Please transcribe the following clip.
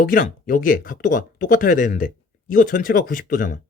여기랑 여기에 각도가 똑같아야 되는데 이거 전체가 90도잖아.